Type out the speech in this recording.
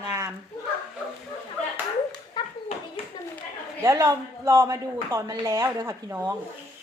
งาม เดี๋ยวเรารอมาดูตอนมันแล้วเด้อค่ะพี่น้อง